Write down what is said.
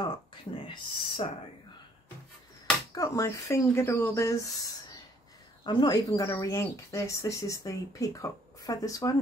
Darkness. So, got my finger daubers. I'm not even going to re-ink this. This is the peacock feathers one.